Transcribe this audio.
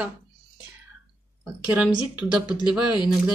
Керамзит туда подливаю иногда.